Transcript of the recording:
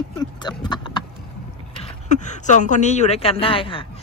จะบ้าสองคนนี้อยู่ด้วยกันได้ค่ะ